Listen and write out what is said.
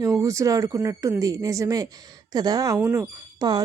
ఊసులాడుకున్నట్టుంది. నిజమే కదా? అవును. పాలు.